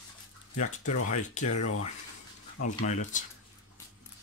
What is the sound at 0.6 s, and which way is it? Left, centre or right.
Speech, left.